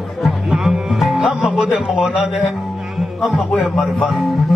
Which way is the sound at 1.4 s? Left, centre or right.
Right.